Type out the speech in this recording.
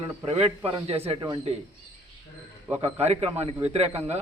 Private పరం చేసేటువంటి ఒక కార్యక్రమానికి వ్యతిరేకంగా.